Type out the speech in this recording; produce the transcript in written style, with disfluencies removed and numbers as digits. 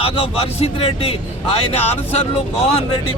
నాగం వర్షిత్ రెడ్డి, ఆయన అనుసరులు మోహన్ రెడ్డి.